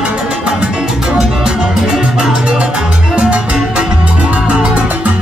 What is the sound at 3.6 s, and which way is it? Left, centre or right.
Music, centre.